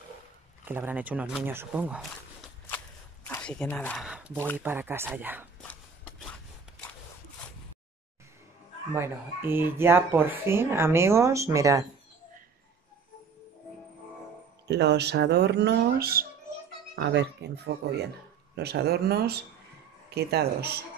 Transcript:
Que lo habrán hecho unos niños, supongo. Así que nada, voy para casa ya. Bueno, y ya por fin, amigos, mirad. Los adornos, a ver que enfoco bien. Los adornos quitados.